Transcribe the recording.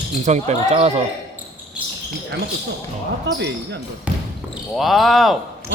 인성이 빼고 작아서. 잘 맞췄어. 아까비 이게 안 들었어. 와우.